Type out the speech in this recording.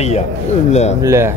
لا.